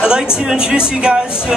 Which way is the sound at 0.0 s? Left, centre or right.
Centre.